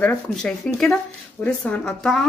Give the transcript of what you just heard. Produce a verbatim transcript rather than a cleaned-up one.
حضراتكم شايفين كده، ولسه هنقطعها.